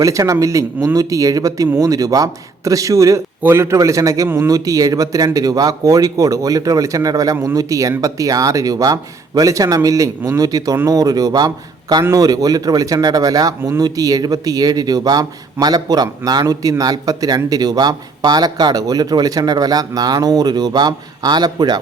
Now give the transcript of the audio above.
വെളിച്ചെണ്ണ മില്ലിംഗ് 373 രൂപ. തൃശ്ശൂർ 1 ലിറ്റർ വെളിച്ചെണ്ണയ്ക്ക് 372 രൂപ. കോഴിക്കോട് 1 ലിറ്റർ വെളിച്ചെണ്ണയുടെ വില 386 രൂപ. വെളിച്ചെണ്ണ മില്ലിംഗ് 390 രൂപ. കണ്ണൂർ 1 ലിറ്റർ വെളിച്ചെണ്ണയുടെ വില 377 രൂപ. മലപ്പുറം 442 രൂപ. പാലക്കാട് 1 ലിറ്റർ വെളിച്ചെണ്ണയുടെ വില 400 രൂപ. ആലപ്പുഴ.